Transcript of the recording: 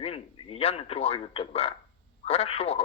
Він, я не трогаю тебе. Хорошо.